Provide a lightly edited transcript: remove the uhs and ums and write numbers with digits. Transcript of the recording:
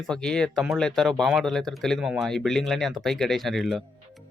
తమ్ముళ్ళు అవుతారో బామార్దులు అవుతారో తెలియదు మామ. ఈ బిల్డింగ్లన్నీ అంత పైకి కట్టేసినారు వీళ్ళు.